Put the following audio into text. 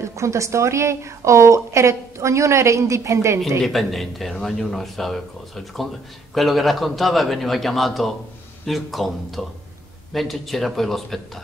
Cuntastorie o ognuno era indipendente? Indipendente, erano, ognuno stava cosa. Quello che raccontava veniva chiamato il conto, mentre c'era poi lo spettacolo.